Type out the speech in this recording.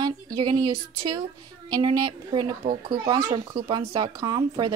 You're going to use two internet printable coupons from coupons.com for the